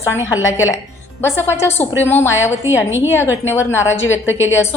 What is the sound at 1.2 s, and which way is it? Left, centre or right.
A woman's voice, left.